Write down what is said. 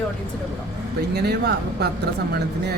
ഓഡിയൻസിന്റെ കൂടെ. അപ്പൊ ഇങ്ങനെ പത്രസമ്മേളനത്തിന്.